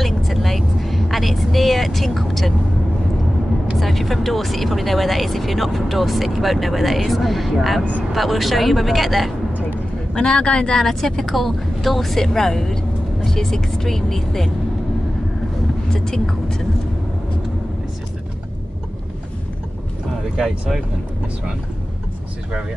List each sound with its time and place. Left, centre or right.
0.0 s vehicle: centre
3.8 s speech: centre
9.5 s a sound: right
10.1 s speech: left
10.8 s speech: centre
15.9 s speech: centre